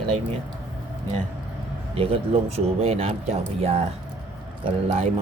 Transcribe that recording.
อะไรเนี้ย เนี่ย เดี๋ยวก็ลงสู่แม่น้ำเจ้าพระยา ก็ไหลมา